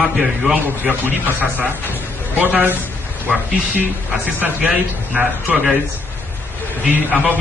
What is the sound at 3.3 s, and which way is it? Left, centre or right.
Speech, centre.